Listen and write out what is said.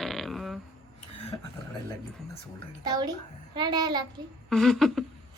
मग. आता रडायला लागली पुन्हा, सोड राहिली. तावडी रडायला लागली.